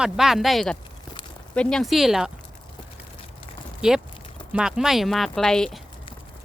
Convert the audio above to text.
อดบ้านได้ก็ เป็นจั่งซี้แหล้ว เก็บหมากไม้หมากไหล